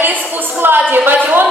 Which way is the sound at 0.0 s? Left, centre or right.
Right.